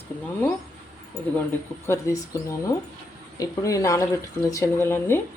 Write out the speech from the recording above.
తీసుకున్నాము. ఇదిగోండి కుక్కర్ తీసుకున్నాను. ఇప్పుడు ఈ నానబెట్టుకున్న శనగలన్నీ.